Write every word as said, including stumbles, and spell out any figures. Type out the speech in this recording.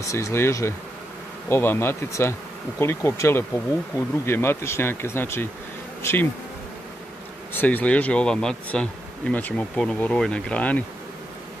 Se izleže ova matica, ukoliko pčele povuku u druge matičnjake, znači čim se izleže ova matica, imat ćemo ponovo roj na grani.